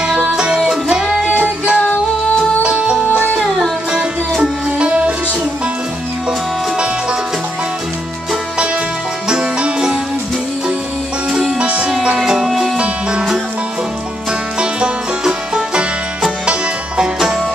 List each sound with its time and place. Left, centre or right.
0.7 s music: centre
1.3 s music: right
3.3 s music: centre
4.4 s music: right
9.3 s music: right
11.6 s music: right
12.4 s music: centre
14.6 s music: centre